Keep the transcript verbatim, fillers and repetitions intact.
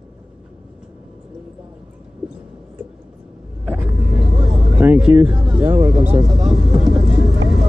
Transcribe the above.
Thank you. Yeah, welcome, sir.